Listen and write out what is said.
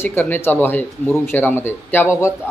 करणे चालू आहे मुरुम शहरामध्ये, त्याबाबत.